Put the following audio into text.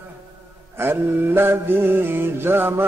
الَّذِي جَمَعَ.